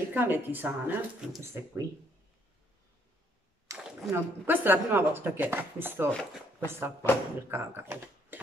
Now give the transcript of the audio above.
Le tisane, queste qui. No, questa è la prima volta che acquisto questa qua del cacao.